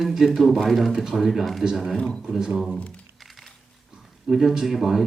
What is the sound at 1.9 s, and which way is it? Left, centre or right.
Speech, centre.